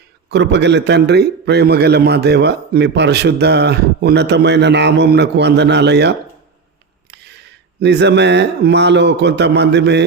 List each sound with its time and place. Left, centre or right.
0.3 s a man's voice: right